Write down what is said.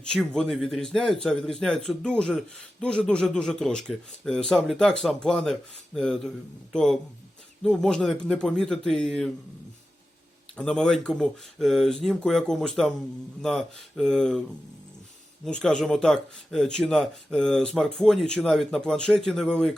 Чим вони відрізняються? Відрізняються дуже, дуже, дуже, дуже трошки. Сам літак, сам планер, то, ну, можна не помітити і на маленькому знімку якомусь там на, ну, скажімо так, чи на смартфоні, чи навіть на планшеті невеликому.